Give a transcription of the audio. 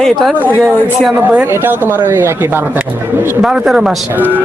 এটা 96 এর? এটাও তোমার ওই একই 12-13 মাস। 12-13 মাস।